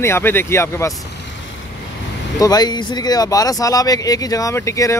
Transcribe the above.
यहाँ पे देखी है आपके पास। तो भाई इसलिए 12 साल आप एक ही जगह में टिके रहे।